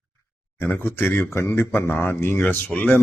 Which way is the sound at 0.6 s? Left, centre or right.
Left.